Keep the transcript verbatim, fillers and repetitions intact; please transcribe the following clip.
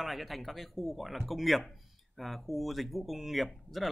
Này sẽ thành các cái khu gọi là công nghiệp, à, khu dịch vụ công nghiệp rất là.